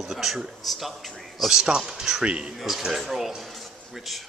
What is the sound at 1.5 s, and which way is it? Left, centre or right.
Speech, centre.